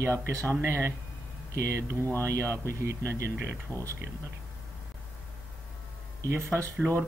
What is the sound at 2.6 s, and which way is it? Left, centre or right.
Speech, right.